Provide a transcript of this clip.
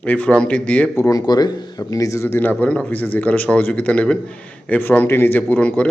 এই ফর্মটি দিয়ে পূরণ করে, আপনি নিজে যদি না পারেন অফিসে যে কারো সহযোগিতা নেবেন। এই ফর্মটি নিজে পূরণ করে।